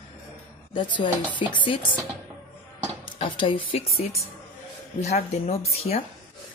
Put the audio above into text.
That's where you fix it. After you fix it, we have the knobs here.